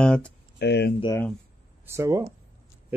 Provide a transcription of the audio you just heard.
And so what?